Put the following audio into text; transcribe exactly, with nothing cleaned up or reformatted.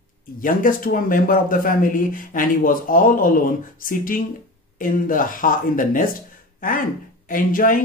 Youngest one member of the family, and he was all alone sitting in the in the nest and enjoying.